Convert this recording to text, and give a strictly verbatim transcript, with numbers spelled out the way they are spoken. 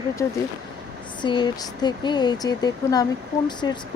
যদি সিডস থেকে, এই যে দেখুন আমি কোন সিডস।